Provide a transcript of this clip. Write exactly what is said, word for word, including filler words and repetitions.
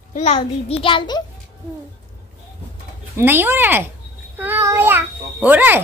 लाओ दीदी डाल दे। नहीं हो रहा है? हाँ हो रहा। हो रहा है।